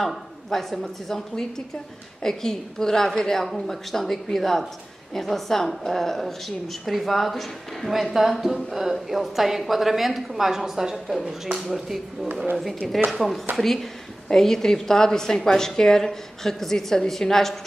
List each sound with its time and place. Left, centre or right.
0.0 s a woman's voice: centre
2.2 s a woman's voice: centre